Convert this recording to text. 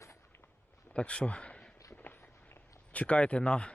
Так що чекайте на.